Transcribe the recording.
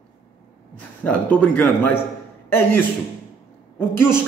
Não, estou brincando, mas é isso. O que os